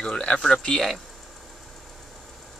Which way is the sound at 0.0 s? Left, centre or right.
Centre.